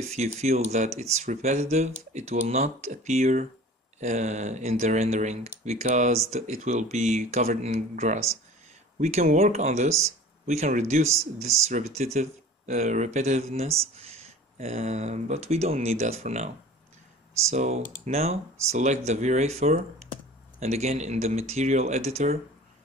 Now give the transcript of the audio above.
If you feel that it's repetitive, it will not appear in the rendering because it will be covered in grass. We can work on this. We can reduce this repetitiveness, but we don't need that for now. So now select the V-Ray fur, and again in the material editor,